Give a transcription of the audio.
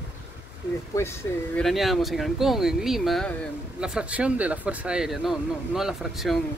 Y después veraneábamos en Ancón, en Lima, la fracción de la Fuerza Aérea, no la fracción.